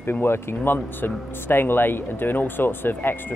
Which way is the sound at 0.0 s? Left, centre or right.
Left.